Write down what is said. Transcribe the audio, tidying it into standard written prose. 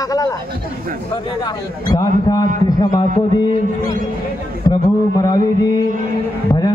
साथ ही साथ कृष्णा मार्को जी, प्रभु मरावी जी, भजन।